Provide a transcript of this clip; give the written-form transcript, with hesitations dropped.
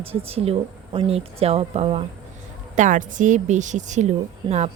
মাঝে ছিল অনেক চাওয়া পাওয়া, তার চেয়ে বেশি ছিল না।